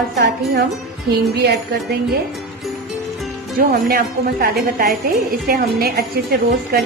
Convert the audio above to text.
और साथ ही हम हींग भी ऐड कर देंगे। जो हमने आपको मसाले बताए थे इसे हमने अच्छे से रोस्ट कर।